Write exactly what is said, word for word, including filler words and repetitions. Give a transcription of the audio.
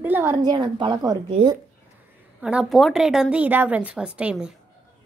இதில் வரைஞ்சி எனக்கு பழக்கம் இருக்குது. ஆனால் போர்ட்ரேட் வந்து இதான் friends first time.